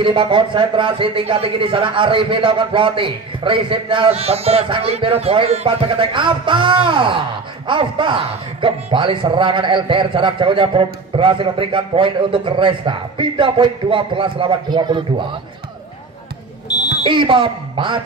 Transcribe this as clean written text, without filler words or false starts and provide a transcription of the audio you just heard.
Lima konsentrasi tingkat tinggi di sana. Arifin lakukan floating, resipnya sempurna sang libero, poin umpan peketek Afta kembali serangan LDR jarak jauhnya berhasil memberikan poin untuk Kresna. Pindah poin 12 lawan 22. Imam.